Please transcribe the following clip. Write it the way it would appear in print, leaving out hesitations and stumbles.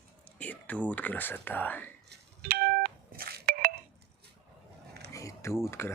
І тут красота. І тут красота.